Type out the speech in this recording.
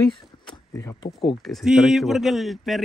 Y dije, ¿a poco que se Sí, porque el perrito.